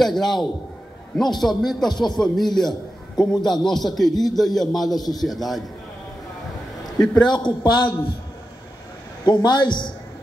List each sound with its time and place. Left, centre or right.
0.0 s a man's voice: centre
7.2 s a man's voice: left
9.2 s a man's voice: left